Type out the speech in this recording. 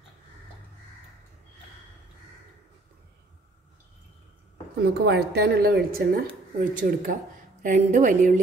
നമുക്ക് വഴറ്റാനുള്ള വെളിച്ചെണ്ണ ഒഴിച്ചു കൊടുക്കാം. 2 വലിയുള്ളി.